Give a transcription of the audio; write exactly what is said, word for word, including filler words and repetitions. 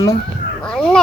മണ്ണ്.